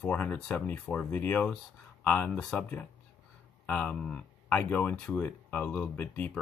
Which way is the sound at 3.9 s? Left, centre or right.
Centre.